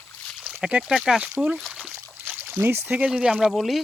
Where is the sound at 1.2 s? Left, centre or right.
Right.